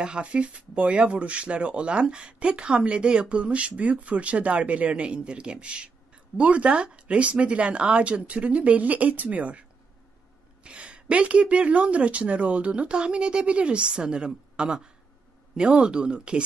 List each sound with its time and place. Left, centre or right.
0.0 s speech: right